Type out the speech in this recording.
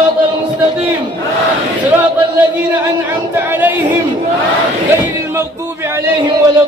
المستقيم، صراط الذين أنعمت عليهم غير المغضوب عليهم ولا.